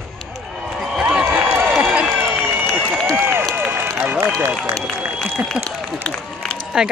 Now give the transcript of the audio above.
I love that thing. I